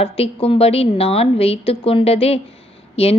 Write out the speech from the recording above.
பிரார்த்திக்கும்படி நான் வைத்துக் கொண்டதே.